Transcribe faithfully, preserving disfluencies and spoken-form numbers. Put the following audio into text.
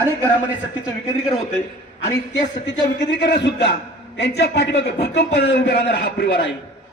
अनेक घरामध्ये सत्तेचं विकेंद्रीकरण होतंय आणि त्या सत्तेच्या विकेंद्रीकरणात सुद्धा त्यांच्या पाठीमागे भक्कमपणाने उभे राहणारा हा परिवार आहे.